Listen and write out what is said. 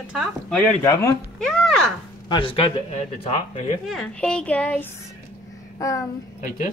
The top? Oh, you already grabbed one? Yeah. I just grabbed the top right here. Yeah. Hey guys. Like this?